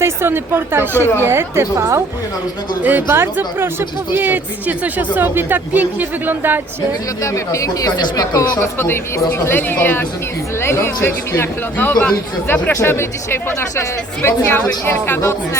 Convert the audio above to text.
Tej strony portal się wie, TV. Bardzo proszę, powiedzcie coś o sobie, tak pięknie wyglądacie. Wyglądamy pięknie, jesteśmy koło gospodyń wiejskich Leliwianki z Leliwy, gmina Klonowa. Zapraszamy dzisiaj po nasze specjały wielkanocne.